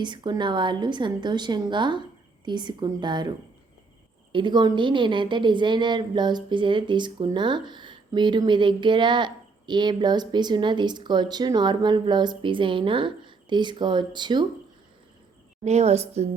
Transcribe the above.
తీసుకున్న వాళ్ళు సంతోషంగా తీసుకుంటారు. ఇదిగోండి, నేనైతే designer blouse piece అయితే తీసుకున్నా. మీరు మీ దగ్గర ఏ బ్లౌజ్ పీస్ ఉన్నా తీసుకోవచ్చు, normal blouse piece అయినా తీసుకోవచ్చు. వస్తుంది.